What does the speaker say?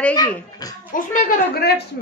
करेगी। उसमें करो, ग्रेप्स में।